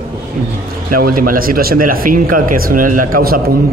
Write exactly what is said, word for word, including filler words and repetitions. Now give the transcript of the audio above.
La última, la situación de la finca, que es una, la causa puntual.